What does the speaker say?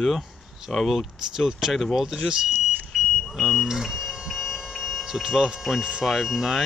So I will still check the voltages. So 12.59.